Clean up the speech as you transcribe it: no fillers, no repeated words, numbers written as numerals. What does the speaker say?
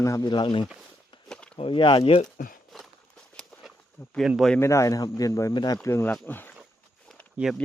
นะครับอีกหลักหนึ่ง เขาหญ้าเยอะ เปลี่ยนบ่อยไม่ได้นะครับ เปลี่ยนบ่อยไม่ได้เปลืองหลัก เหยียบ